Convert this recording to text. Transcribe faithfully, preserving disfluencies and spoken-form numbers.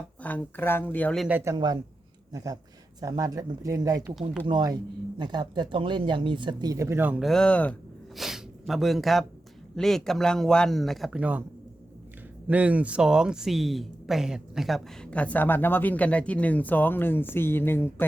บางครั้งเดียวเล่นได้ทั้งวันนะครับ สามารถไปเล่นได้ทุกหุ้นทุกหน่อยนะครับ แต่ต้องเล่นอย่างมีสติเด้อพี่น้องเด้อ มาเบิ่งครับ เลขกำลังวันนะครับพี่น้อง หนึ่ง สอง สี่ แปดนะครับก็สามารถนำมาวิ่งกันได้ที่ หนึ่ง สอง หนึ่ง สี่ หนึ่ง แปด